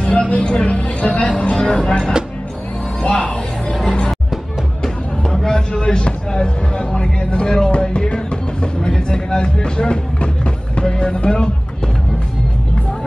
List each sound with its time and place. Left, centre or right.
0.3 s a sound: left
1.7 s speech: left
3.0 s music: left
5.5 s music: left